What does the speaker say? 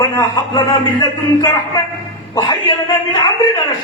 Rabbana hab lana min ladunka rahmah wa hayyi lana min amrina.